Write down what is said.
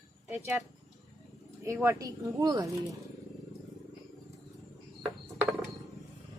त्याच्यात एक वाटी गूळ घालूया.